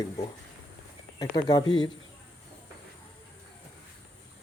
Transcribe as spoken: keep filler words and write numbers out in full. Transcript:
দেখব একটা গাভীর।